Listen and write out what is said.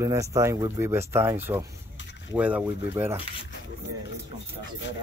Next time will be best time, so weather will be better. Yeah, this one sounds better.